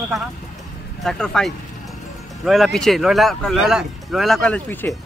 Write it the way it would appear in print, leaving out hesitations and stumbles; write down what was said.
कहाँ? Sector 5 Loyola पीछे, Loyola college पीछे।